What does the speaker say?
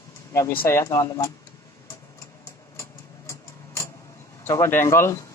Nggak bisa ya teman-teman. Coba diengkol.